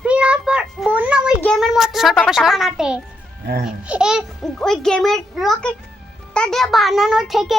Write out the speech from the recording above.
ফেরার পর বোন না ওই গেমের মতো সর পাপা, সর। বানাতে। হ্যাঁ। এই ওই গেমের রকেটটা দিয়ে বানানোর থেকে।